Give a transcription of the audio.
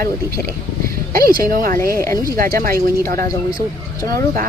တို့အသိဖြစ်တယ်။အဲ့ဒီအချိန်တုန်းကလည်း NUG ကကျန်းမာရေးဝန်ကြီးဒေါက်တာဇော်ဝေစိုးကျွန်တော်တို့က